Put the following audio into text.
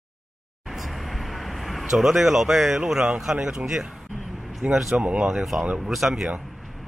走到这个老贝路上，看到一个中介，应该是泽蒙吧，这个房子53平。